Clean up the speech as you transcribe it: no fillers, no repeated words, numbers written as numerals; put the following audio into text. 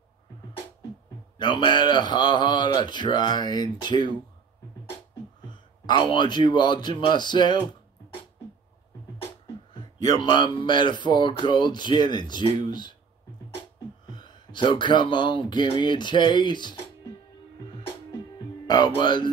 No matter how hard I try to, I want you all to myself. You're my metaphorical gin and juice. So come on, give me a taste of what